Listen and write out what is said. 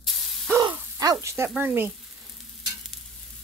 Ouch, that burned me.